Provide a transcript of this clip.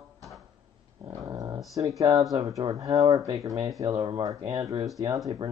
Simmie Cobbs over Jordan Howard. Baker Mayfield over Mark Andrews. Deontay